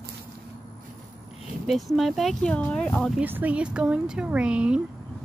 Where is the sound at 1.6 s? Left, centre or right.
Centre.